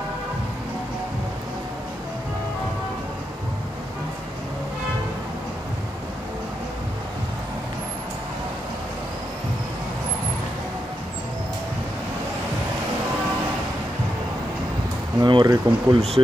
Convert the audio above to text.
أنا نوريكم كل شيء.